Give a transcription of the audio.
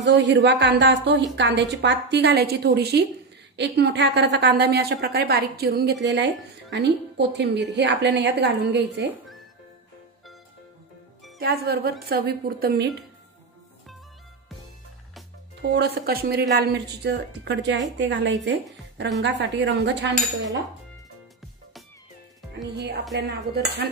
जो हिरवा कांदा असतो, ही कांद्याची पात ती घालायची थोडीशी. एक मोठ्या आकाराचा कांदा मी अशा प्रकारे बारीक चिरून घेतलेला आहे आणि कोथिंबीर हे आपल्याला यात घालून घ्यायचे. त्याचबरोबर चवीपुरतं मीठ, थोडंसं काश्मीरी लाल मिरचीचं तिखट जे आहे ते घालायचे रंगासाठी, रंग छान येतो याला. आणि हे आपल्याला अगोदर छान.